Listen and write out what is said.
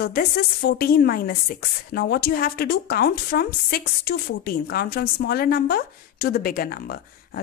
So this is 14 minus 6. Now what you have to do, count from 6 to 14. Count from smaller number to the bigger number.